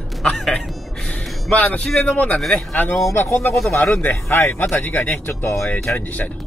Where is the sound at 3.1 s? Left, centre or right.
Left.